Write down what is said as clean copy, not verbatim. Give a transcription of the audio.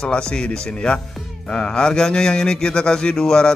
Selasih di sini ya. Nah, harganya yang ini kita kasih